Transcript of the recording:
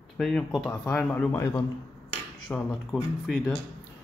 تبين قطعة. فهاي المعلومة أيضا إن شاء الله تكون مفيدة.